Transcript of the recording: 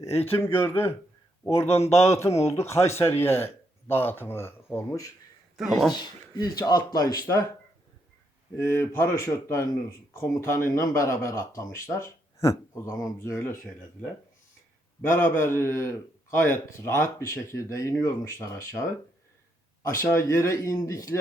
Eğitim gördü. Oradan dağıtım oldu. Kayseri'ye dağıtımı olmuş. Tamam. İlk atlayışta paraşütten komutanıyla beraber atlamışlar. O zaman bize öyle söylediler. Beraber gayet rahat bir şekilde iniyormuşlar aşağı. Aşağı yere indikleri.